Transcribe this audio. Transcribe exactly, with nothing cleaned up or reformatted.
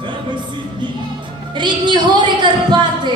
Рідні гори Карпати.